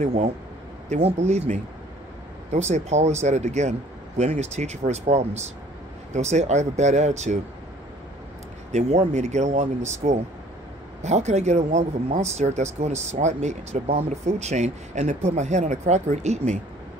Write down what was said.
They won't. They won't believe me. They'll say Paul is at it again, blaming his teacher for his problems. They'll say I have a bad attitude. They warn me to get along in the school. But how can I get along with a monster that's going to swipe me into the bottom of the food chain and then put my head on a cracker and eat me?